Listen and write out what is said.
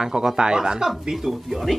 Koko päivän. Paska vitut, Joni.